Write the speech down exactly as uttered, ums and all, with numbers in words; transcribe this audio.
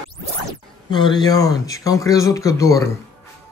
Marianci, că am crezut că dormi.